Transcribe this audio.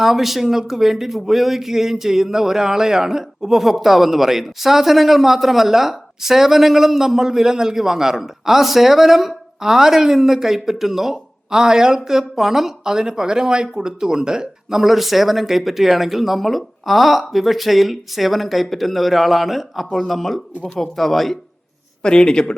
ആവശ്യങ്ങൾക്ക് വേണ്ടി ഉപയോഗിക്കുകയും ചെയ്യുന്ന ഒരാളെയാണ് ഉപഭോക്താവെന്ന് പറയുന്നത്. സാധനങ്ങൾ മാത്രമല്ല, സേവനങ്ങളും നമ്മൾ വില നൽകി വാങ്ങാറുണ്ട്. ആ സേവനം ആരിൽ നിന്ന് കൈപ്പറ്റുന്നോ ആ അയാൾക്ക് പണം അതിന് പകരമായി കൊടുത്തുകൊണ്ട് നമ്മളൊരു സേവനം കൈപ്പറ്റുകയാണെങ്കിൽ നമ്മളും ആ വിവക്ഷയിൽ സേവനം കൈപ്പറ്റുന്ന ഒരാളാണ്. അപ്പോൾ നമ്മൾ ഉപഭോക്താവായി പരിഗണിക്കപ്പെടും.